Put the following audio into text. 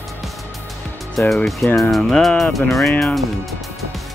So we've come up and around and